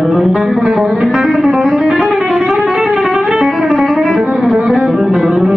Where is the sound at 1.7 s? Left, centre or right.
Centre.